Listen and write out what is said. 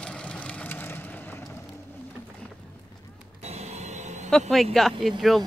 Oh my God, you drove.